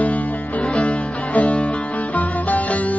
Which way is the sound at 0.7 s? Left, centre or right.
Left.